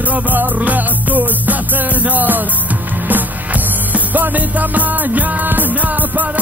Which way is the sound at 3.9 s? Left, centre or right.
Right.